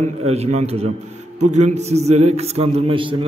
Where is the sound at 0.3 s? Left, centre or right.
Right.